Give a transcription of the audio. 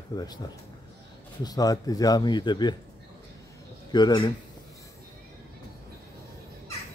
Arkadaşlar. Şu saatte camiyi de bir görelim.